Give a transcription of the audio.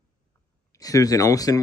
Susan Olsen.